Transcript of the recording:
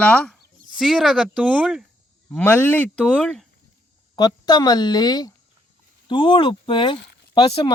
சீரகத்தூள், மல்லித்தூள், கொத்தமல்லி, தூள் உப்பு, பசு.